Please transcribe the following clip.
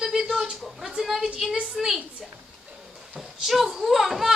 Тобі, дочко, про це навіть і не сниться. Чого,